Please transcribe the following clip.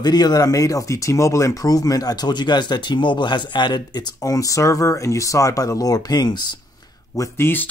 Video that I made of the T-Mobile improvement, I told you guys that T-Mobile has added its own server, and you saw it by the lower pings. With these